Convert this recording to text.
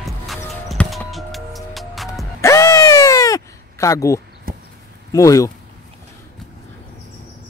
É! Cagou. Morreu.